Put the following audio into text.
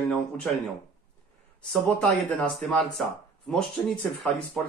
Uczelnią. Sobota 11 marca. W Moszczenicy w hali sportowej.